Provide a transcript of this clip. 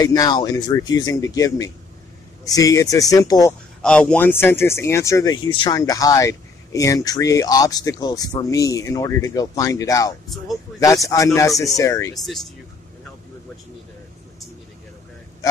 Now and is refusing to give me. See, it's a simple one-sentence answer that he's trying to hide and create obstacles for me in order to go find it out. So hopefully that's unnecessary. Assist you and help you with what you need to get, okay?